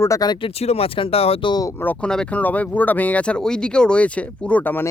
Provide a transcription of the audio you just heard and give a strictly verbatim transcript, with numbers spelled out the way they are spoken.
পুরোটা কানেক্টেড ছিল, মাঝখানটা হয়তো রক্ষণাবেক্ষণের অভাবে পুরোটা ভেঙে গেছে। আর ওই দিকেও রয়েছে পুরোটা, মানে।